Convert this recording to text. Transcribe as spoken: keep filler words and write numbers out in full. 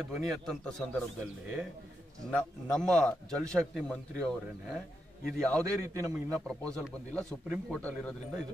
ಧ್ವನಿ ಎತ್ತಂತ ಸಂದರ್ಭದಲ್ಲಿ ನ- ನಮ್ಮ ಜಲಶಕ್ತಿ ಮಂತ್ರಿ ಅವರೇನೆ ಇದು ಯಾವುದೇ ರೀತಿ ನಮಗೆ ಇನ್ನೂ ಪ್ರಪೋಸಲ್ ಬಂದಿಲ್ಲ, ಸುಪ್ರೀಂ ಕೋರ್ಟಲ್ಲಿ ಇರೋದ್ರಿಂದ ಇದು.